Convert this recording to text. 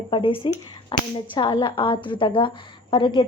పడేసి ఆయన చాలా ఆతృతగా పరిగె.